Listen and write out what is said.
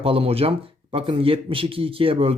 Yapalım hocam. Bakın 72 2'ye böldüm.